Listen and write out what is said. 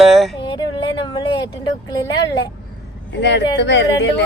നേരെ ഉള്ളേ നമ്മള് ഏട്ടന്റെ ഉക്കളിലാ ഉള്ളേ. അടുത്ത്.